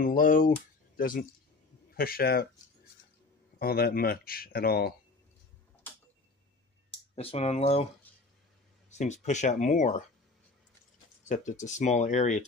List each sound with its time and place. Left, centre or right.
0.0 s speech: left
3.5 s speech: left
7.2 s speech: left
8.9 s speech: left
11.2 s speech: left